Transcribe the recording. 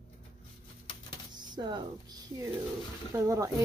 So cute. The little